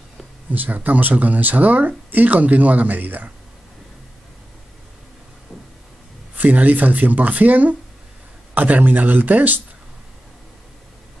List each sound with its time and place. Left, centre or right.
0.5 s speech: right
6.3 s speech: right